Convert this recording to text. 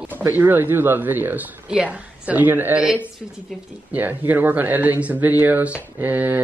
But you really do love videos. Yeah. So you're gonna edit. It's 50-50. Yeah, you're gonna work on editing some videos and.